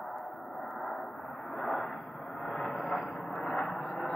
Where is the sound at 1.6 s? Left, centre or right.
Centre.